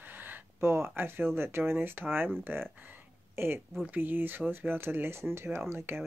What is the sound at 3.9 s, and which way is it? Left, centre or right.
Speech, right.